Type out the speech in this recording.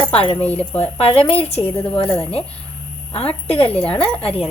പഴമയിൽ ചെയ്തതുപോലെ തന്നെ ആട്ടുകല്ലിലാണ് അരി.